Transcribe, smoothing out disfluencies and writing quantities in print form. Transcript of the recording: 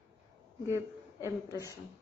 Give impression.